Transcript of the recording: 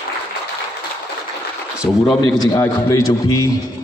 Sngewburom ïa ka jingai khublei jong phi.